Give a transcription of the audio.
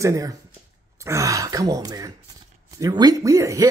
In there. Ah, come on, man. We need a hit.